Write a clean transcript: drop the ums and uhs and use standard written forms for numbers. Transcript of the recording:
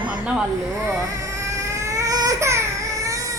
అన్న వాళ్ళు.